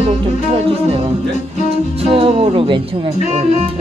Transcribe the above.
좀 틀어주세요. 네? 추억으로 맨 처음에 걸.